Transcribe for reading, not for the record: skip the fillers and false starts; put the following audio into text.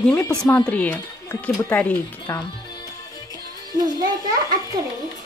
Подними, посмотри, какие батарейки там. Нужно это открыть.